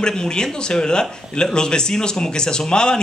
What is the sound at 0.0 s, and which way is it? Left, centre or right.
Speech, centre.